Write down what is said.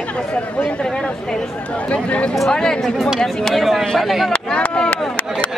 Pues se los voy a entregar a ustedes. Hola chicos, ya si quieren.